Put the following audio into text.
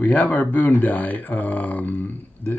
We have our Boon die.